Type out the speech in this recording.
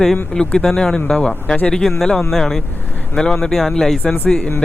Same ലുക്കിൽ തന്നെയാണ് ഉണ്ടാവുക. ഞാൻ ശരിക്കും ഇന്നലെ വന്നതാണ്. ഇന്നലെ വന്നിട്ട് ഞാൻ ലൈസൻസ് എന്റെ